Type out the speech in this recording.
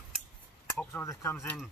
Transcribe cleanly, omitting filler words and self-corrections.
Hope some of this comes in.